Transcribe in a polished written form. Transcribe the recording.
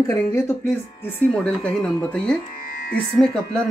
करेंगे तो प्लीज़ इसी मॉडल का ही नाम बताइए, इसमें कपलर।